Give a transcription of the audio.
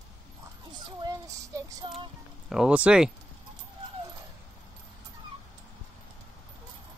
Is where the sticks are? Oh, we'll see.